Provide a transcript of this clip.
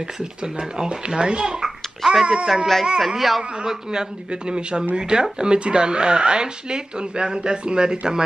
Wechselst du dann auch gleich. Ich werde jetzt dann gleich Salia auf den Rücken werfen, die wird nämlich schon müde, damit sie dann einschläft. Und währenddessen werde ich dann